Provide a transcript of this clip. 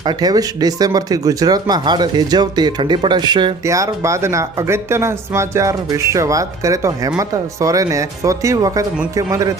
28 ડિસેમ્બરથી ગુજરાતમાં હાડ થીજવતી ઠંડી પડશે. ત્યારબાદના અગત્યના સમાચાર વિશે વાત કરીએ તો હેમંત સોરેને ચોથી વખત મુખ્યમંત્રી.